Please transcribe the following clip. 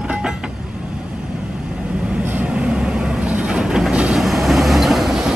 (no speech)